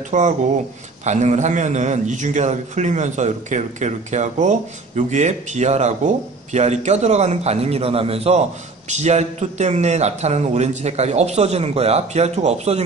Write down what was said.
2하고 반응을 하면은 이중결합이 풀리면서 이렇게 이렇게 이렇게 하고 여기에 BR하고 BR이 껴들어가는 반응이 일어나면서 Br2 때문에 나타나는 오렌지 색깔이 없어지는 거야. Br2가 없어진.